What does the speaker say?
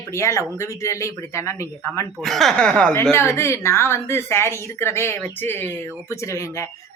இப்படியா இல்லை உங்க வீட்டுலயே இப்படித்தானா நீங்க கமெண்ட் போடுங்க. ரெண்டாவது நான் வந்து சாரி இருக்கிறதே வச்சு ஒப்பிச்சிருவேங்க.